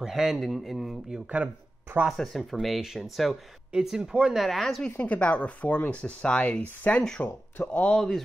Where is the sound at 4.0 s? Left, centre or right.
Centre.